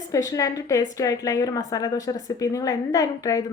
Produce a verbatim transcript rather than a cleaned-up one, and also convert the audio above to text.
Special and tasty ആയിട്ടുള്ള ഈ ഒരു മസാല ദോശ റെസിപ്പി നിങ്ങൾ എന്തായാലും ട്രൈ ചെയ്ത്.